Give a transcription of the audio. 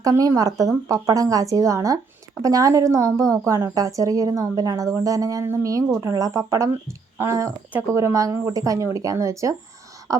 ഉണക്കമീൻ വറുത്തതും പപ്പടം കാച്ചിയതുമാണ്. അപ്പോൾ ഞാനൊരു നോമ്പ് നോക്കുവാണ് കേട്ടോ, ചെറിയൊരു നോമ്പിലാണ്. അതുകൊണ്ട് തന്നെ ഞാനിന്ന് മീൻ കൂട്ടണില്ല, പപ്പടം ചക്കക്കുരുമാങ്ങ കൂട്ടി കഞ്ഞി കുടിക്കാമെന്ന് വെച്ചു.